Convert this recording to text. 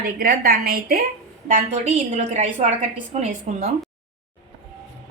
దగ్గర దాన్ని అయితే దాంతో ఇందులోకి రైస్ వడకట్టేసుకొని వేసుకుందాం.